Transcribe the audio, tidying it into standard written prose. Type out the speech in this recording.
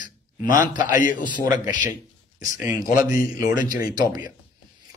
Maanta ayay u suura gashay qoladii la odhan jiray Etoobiya.